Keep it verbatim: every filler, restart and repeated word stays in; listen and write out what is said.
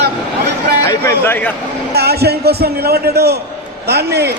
అయిపోయిందా ఇక? ఆశయం కోసం నిలబడ్డాడు. దాన్ని.